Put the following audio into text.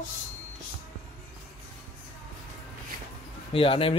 Bây giờ anh em.